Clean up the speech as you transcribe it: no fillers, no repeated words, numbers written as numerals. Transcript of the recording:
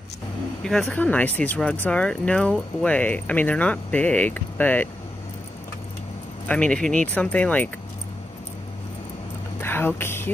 You guys, look how nice these rugs are. No way. I mean, they're not big, but I mean, if you need something, like, how cute.